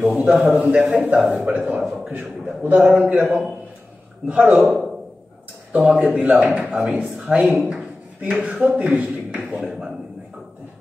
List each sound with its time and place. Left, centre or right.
0.0 s a man's voice: centre
5.9 s speech: centre
9.6 s a man's voice: centre